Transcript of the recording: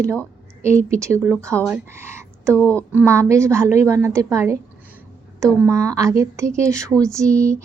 এই পিঠেগুলো খাওয়ার। তো মা বেশ ভালোই বানাতে পারে। তো মা আগের থেকে সুজি।